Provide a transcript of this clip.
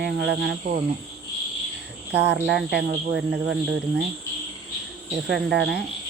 ഞങ്ങളങ്ങനെ പോന്നു. കാറിലാണ് ഞങ്ങൾ പോരുന്നത് വണ്ടൂരിൽ നിന്ന്. ഒരു ഫ്രണ്ടാണ്.